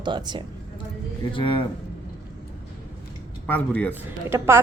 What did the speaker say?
আছে? এটা 5 ভরি আছে। এটা 5।